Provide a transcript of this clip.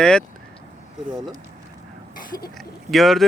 Evet. Dur oğlum. Gördüğünüz.